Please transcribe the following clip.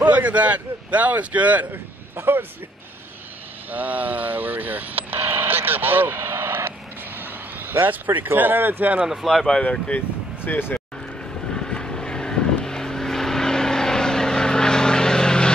Look at that. That was good. Where are we here? Take care, boy. Oh. That's pretty cool. 10 out of 10 on the flyby there, Keith. See you soon.